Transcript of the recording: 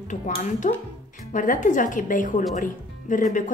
Tutto quanto. Guardate già che bei colori, verrebbe.